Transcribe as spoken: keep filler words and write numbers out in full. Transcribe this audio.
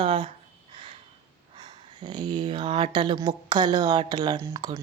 ఈ ఆటలు ముక్కలు ఆటలు అనుకుంటా.